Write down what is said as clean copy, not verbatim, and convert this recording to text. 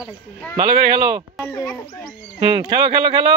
ভালো করে খেলো। খেলো খেলো খেলো।